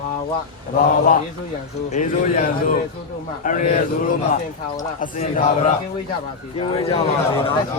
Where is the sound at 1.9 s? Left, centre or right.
Left.